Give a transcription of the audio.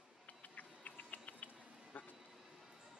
(no speech)